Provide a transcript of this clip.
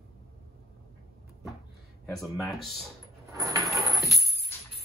Has a max.